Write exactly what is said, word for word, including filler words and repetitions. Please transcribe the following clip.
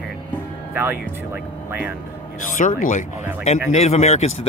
Value to like land, you know, and, Certainly. Like, all that, like, and Native Americans did